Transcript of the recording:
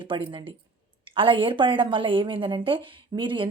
ఏర్పడిందండి. అలా ఏర్పడడం వల్ల ఏమైందనంటే మీరు.